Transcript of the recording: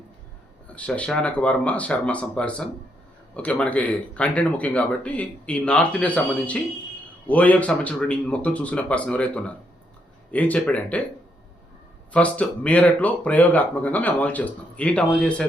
Shashank Varma Sharma some person. Okay, మనకి content ముఖ్యం కాబట్టి ఈ నార్త్ ఇండియా సంబంధించి ఓయోకి సంబంధించినటువంటి మొత్తం చూసుకున్న పర్సన్ ఎవరైతే ఉన్నారు ఏం చెప్పాడంటే, ఫస్ట్ మీరట్లో ప్రయోగాత్మకంగా మేము అమలు చేస్తున్నాం. ఏంటి అమలు చేసేది?